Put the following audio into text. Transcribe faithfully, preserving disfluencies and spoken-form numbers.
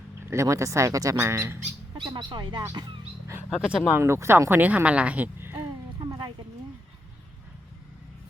แล้วมอเตอร์ไซค์ก็จะมา ก็จะมาต่อยดัก เขาก็จะมองดูสองคนนี้ทำอะไร เออทำอะไรกันเนี่ย